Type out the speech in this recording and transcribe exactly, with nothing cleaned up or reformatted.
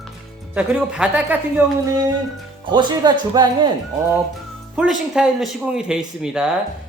자, 그리고 바닥 같은 경우는 거실과 주방은 어, 폴리싱 타일로 시공이 되어 있습니다.